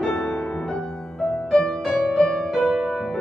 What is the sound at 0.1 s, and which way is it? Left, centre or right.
Music, left.